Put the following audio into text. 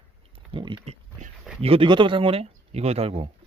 이것도 산 거네? 이거 달고.